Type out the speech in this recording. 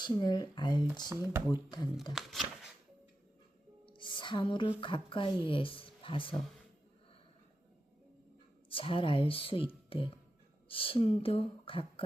신을 알지 못한다. 사물을 가까이에 봐서 잘 알 수 있듯 신도 가까이.